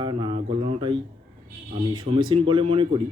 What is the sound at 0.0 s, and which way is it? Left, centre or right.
Speech, right.